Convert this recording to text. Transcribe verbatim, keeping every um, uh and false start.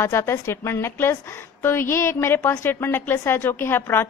जाता है statement necklace. तो ये एक मेरे पास स्टेटमेंट नेकलेस है जो कि है।